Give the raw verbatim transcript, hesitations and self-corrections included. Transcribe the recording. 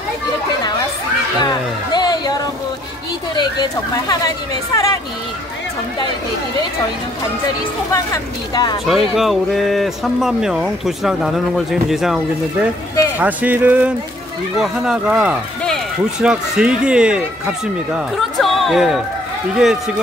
이렇게 나왔으니까 네. 네, 여러분 이들에게 정말 하나님의 사랑이 전달되기를 저희는 간절히 소망합니다. 저희가 올해 삼만 명 도시락 나누는 걸 지금 예상하고 있는데 네. 사실은 이거 하나가 네. 도시락 세 개의 값입니다. 그렇죠. 예, 이게 지금.